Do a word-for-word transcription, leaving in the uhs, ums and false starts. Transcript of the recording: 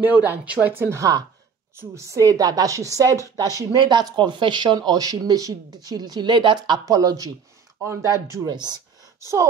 And threatened her to say that that she said that she made that confession or she made she she, she laid that apology under duress. So.